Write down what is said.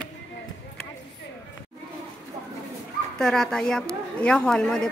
तर आता या हॉलमध्ये.